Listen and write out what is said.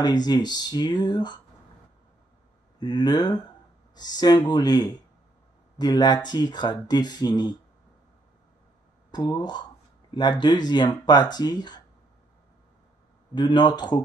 Focaliser sur le singulier de l'article défini. Pour la deuxième partie de notre